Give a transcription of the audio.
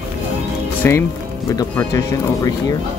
Same with the partition over here.